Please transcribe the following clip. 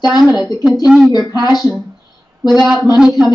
Stamina to continue your passion without money coming.